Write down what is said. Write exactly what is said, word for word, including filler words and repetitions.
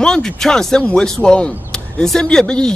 Moantwitwa nsɛm wɔ so ɔn nsɛm bi a ɛbɛyi.